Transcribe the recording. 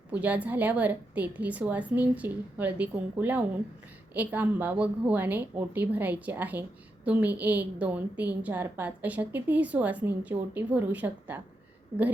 पूजा झाल्यावर तेथील सुवासिनींची हळदी कुंकू लावून एक आंबा व गव्हाने ओटी भरायची आहे. तुम्ही 1, 2, 3, 4, 5 अशा कितीही सुवासिनींची ओटी भरू शकता. घरी.